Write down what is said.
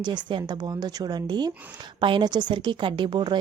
చేస్తే ఎంత బాగుందో చూడండి. పైన వచ్చేసరికి కడ్డీ బోర్డర్.